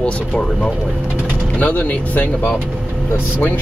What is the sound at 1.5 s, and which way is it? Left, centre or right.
Speech, left.